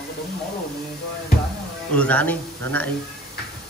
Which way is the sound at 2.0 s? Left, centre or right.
Centre.